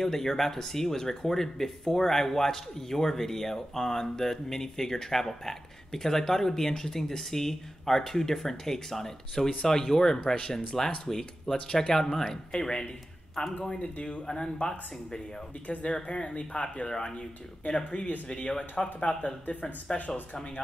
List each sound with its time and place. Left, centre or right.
0.0 s speech: centre
12.3 s speech: left
14.2 s speech: centre
15.6 s speech: left
17.6 s speech: left
19.2 s speech: left
19.9 s speech: centre